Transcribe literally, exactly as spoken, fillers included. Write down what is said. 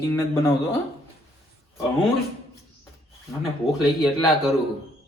નથી બનાવતો હો. હું મને ભૂખ લાગી એટલા કરું.